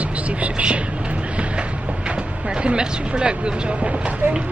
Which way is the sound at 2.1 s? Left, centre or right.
Right.